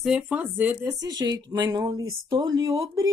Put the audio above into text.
Fazer desse jeito, mas não estou lhe obrigando.